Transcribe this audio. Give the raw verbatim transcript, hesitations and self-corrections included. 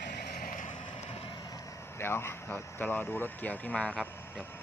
เดี๋ยวเราจะรอดูรถเกี่ยวที่มาครับ เดี๋ยว